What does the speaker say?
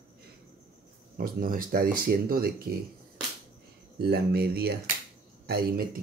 Nos está diciendo de que la media aritmética.